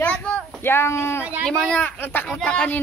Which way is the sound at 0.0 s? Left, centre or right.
Left.